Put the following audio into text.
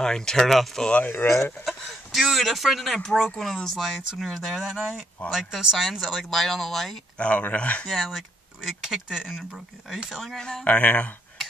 Turn off the light, right? Dude, a friend and I broke one of those lights when we were there that night. Why? Like those signs that like light on the light. Oh, really? Yeah, like it kicked it and it broke it. Are you feeling right now? I am.